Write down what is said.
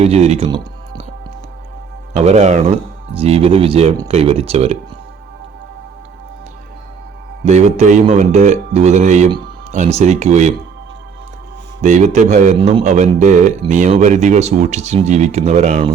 ചെയ്തിരിക്കുന്നു. അവരാണ് ജീവിത വിജയം കൈവരിച്ചവർ. ദൈവത്തെയും അവന്റെ ദൂതനെയും അനുസരിക്കുകയും ദൈവത്തെ ഭയന്നും അവന്റെ നിയമപരിധികൾ സൂക്ഷിച്ചും ജീവിക്കുന്നവരാണ്.